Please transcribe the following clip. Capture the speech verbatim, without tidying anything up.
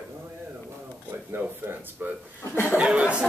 Oh yeah, wow. Like, no offense, but it was.